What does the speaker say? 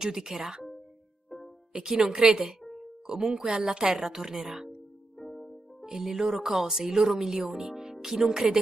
Giudicherà. E chi non crede, comunque alla terra tornerà. E le loro cose, i loro milioni, chi non crede.